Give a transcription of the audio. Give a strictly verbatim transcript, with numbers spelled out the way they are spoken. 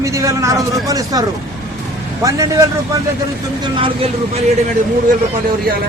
తొమ్మిది వేల నాలుగు వందల రూపాయలు ఇస్తారు. పన్నెండు వేల రూపాయల దగ్గర నుంచి తొమ్మిది వేల నాలుగు వేల రూపాయలు, ఏడు వేలు, మూడు వేల రూపాయలు ఎవరు ఇవ్వాలి?